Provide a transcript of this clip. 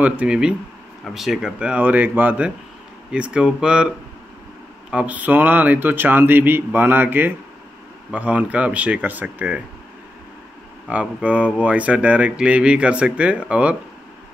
में भी अभिषेक करता है। और एक बात है, इसके ऊपर आप सोना नहीं तो चांदी भी बना के भगवान का अभिषेक कर सकते हैं। आपको वो ऐसा डायरेक्टली भी कर सकते हैं और।